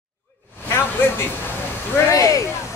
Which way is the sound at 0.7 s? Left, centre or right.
Left.